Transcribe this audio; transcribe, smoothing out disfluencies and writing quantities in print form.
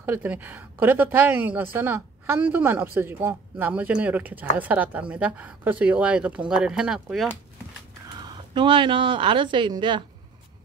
그랬더니 그래도 다행인 것은 한두만 없어지고 나머지는 이렇게 잘 살았답니다. 그래서 이 아이도 분갈이를 해놨고요. 이 아이는 아르제인데.